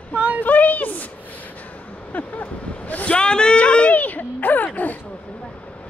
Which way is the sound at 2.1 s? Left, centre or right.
Left.